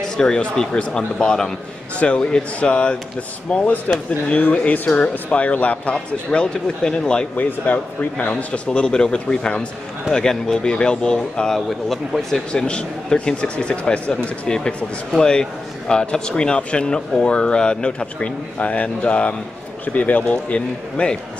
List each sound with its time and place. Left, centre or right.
0.0 s speech: centre
7.3 s speech: left
8.6 s speech: centre
12.6 s speech: centre